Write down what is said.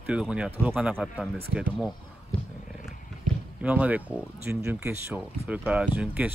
というところには届かなかったんですけれども、今までこう準々決勝、それから準決